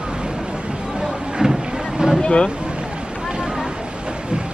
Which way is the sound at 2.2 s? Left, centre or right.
Left.